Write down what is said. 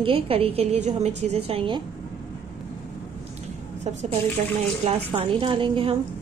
ये कढ़ी के लिए जो हमें चीज़ें चाहिए, सबसे पहले जग में एक गिलास पानी डालेंगे हम।